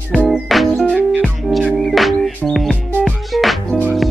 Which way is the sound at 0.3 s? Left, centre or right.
Centre.